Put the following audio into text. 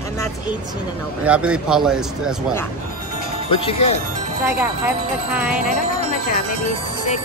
And that's 18 and over. Yeah, I believe Paula is as well. Yeah. What you get? So I got five of a kind. I don't know how much I got. Maybe 6.